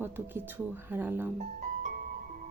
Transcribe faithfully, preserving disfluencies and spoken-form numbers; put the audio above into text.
কত কিছু হারালাম।